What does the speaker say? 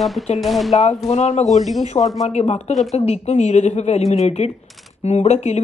यहाँ पे चल रहा है लास्ट वन और मैं गोल्डी को शॉट मार के भागता हूँ जब तक देखता हूँ नीरज एफ एलिमिनेटेड। नूबड़ा किल।